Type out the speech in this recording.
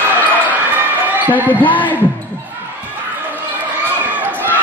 35.